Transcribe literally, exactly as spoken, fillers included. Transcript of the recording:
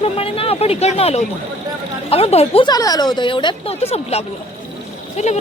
प्रमाणे ना आपण इकडनं आलो होतो, आपण भरपूर चालत आलो होतो, एवढ्यात नव्हतं संपलं आपलं. म्हटलं.